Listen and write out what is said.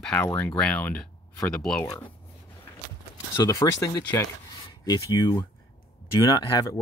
Power and ground for the blower. So the first thing to check, if you do not have it